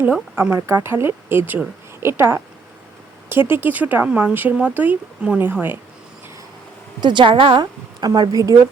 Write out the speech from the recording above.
আমার কাঁঠালের এঁচোড়। এটা খেতে কিছুটা মাংসের মতোই মনে হয়। তো যারা আমার ভিডিও।